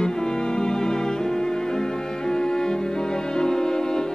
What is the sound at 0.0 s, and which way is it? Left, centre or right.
Music, centre.